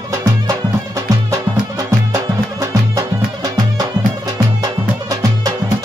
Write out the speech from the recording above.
(no speech)